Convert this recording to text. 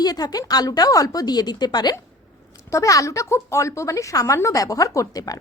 দিয়ে থাকেন আলুটাও অল্প দিয়ে দিতে পারেন, তবে আলুটা খুব অল্প মানে সামান্য ব্যবহার করতে পারবেন।